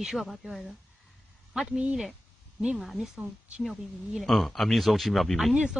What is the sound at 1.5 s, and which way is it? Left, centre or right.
Speech, centre.